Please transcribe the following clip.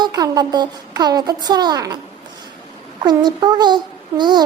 കണ്ടത് കഴുതച്ചിറയാണ്. കുഞ്ഞിപ്പൂവേ, നീ